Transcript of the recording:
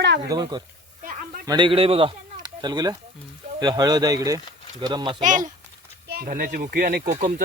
जवळ कर. म्हणजे इकडे बघा, चल गेलं. हे हळद आहे इकडे, गरम मसाला, धन्याची बुकी आणि कोकमचं.